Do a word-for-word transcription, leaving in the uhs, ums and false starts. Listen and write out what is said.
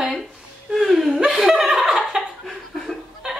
Hmm.